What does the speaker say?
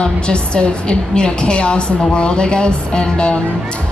Just of, you know, chaos in the world, I guess, and.